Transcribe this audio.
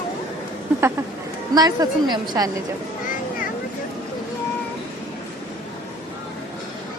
Bunlar satılmıyormuş anneciğim. Anne ama çok güzel.